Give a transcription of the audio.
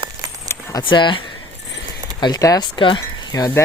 А це Альтеска і.